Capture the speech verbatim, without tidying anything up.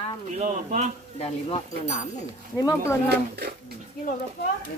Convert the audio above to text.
Kilo apa? Dan lima puluh enam ya. lima puluh enam. Kilo berapa?